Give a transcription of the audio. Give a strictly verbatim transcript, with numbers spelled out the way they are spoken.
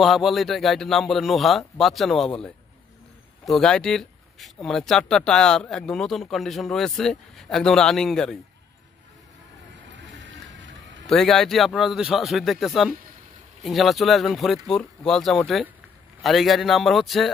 নোহা বলে, এটা গাড়িটির নাম বলে নোহা, বাচ্চা নোহা বলে। তো গাড়িটির মানে চারটা টায়ার একদম নতুন কন্ডিশন রয়েছে, একদম রানিং গাড়ি। তো এই গাড়িটি আপনারা যদি সরাসরি দেখতে চান ইনশাল্লাহ চলে আসবেন ফরিদপুর গোয়ালচামটে। আর এই গাড়িটির নাম্বার হচ্ছে।